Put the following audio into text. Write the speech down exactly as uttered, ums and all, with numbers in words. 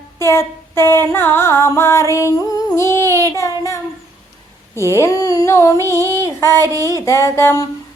സത്യത്തെ നാം അറിഞ്ഞിടണം എന്നുമീ ഹരിതകം.